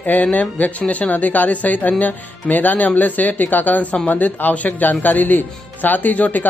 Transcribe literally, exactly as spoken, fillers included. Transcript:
A N M, vaccination अधिकारी सहित अन्य मैदानी अमले से टीकाकरण संबंधित आवश्यक जानकारी ली। साथ ही जो टीका।